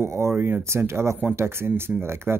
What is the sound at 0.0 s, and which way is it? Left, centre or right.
Speech, right.